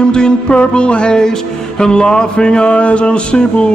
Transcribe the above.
In purple haze and laughing eyes and simple.